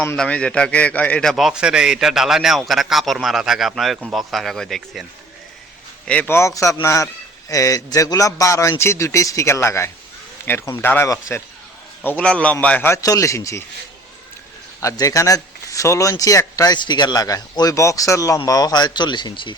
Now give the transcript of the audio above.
কম দামি, যেটাকে এটা বক্সের এটা ডালা নেওয়া, ওখানে কাপড় মারা থাকে, আপনার এরকম বক্স আশা করে দেখছেন। এই বক্স আপনার যেগুলা 12 ইঞ্চি দুটি স্পিকার লাগায় এরকম ডালাই বক্সের, ওগুলার লম্বায় হয় 40 ইঞ্চি। আর যেখানে 16 ইঞ্চি একটা স্পিকার লাগায় ওই বক্সের লম্বাও হয় 40 ইঞ্চি।